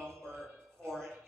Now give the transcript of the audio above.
Number 4.